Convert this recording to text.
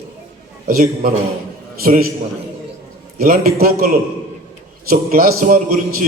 అజయ్ మన సురేష్ కుమార్ గారు, ఇలాంటి కోకలు. So class war గురించి.